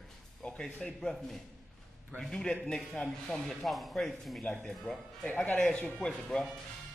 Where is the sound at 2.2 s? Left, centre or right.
Centre.